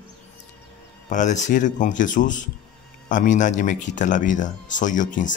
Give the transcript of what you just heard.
Para decir con Jesús, a mí nadie me quita la vida, soy yo quien se